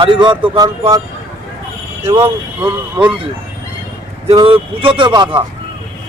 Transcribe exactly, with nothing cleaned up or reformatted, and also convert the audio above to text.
বাড়িঘর, দোকানপাট এবং মন্দির যেভাবে পুজোতে বাধা।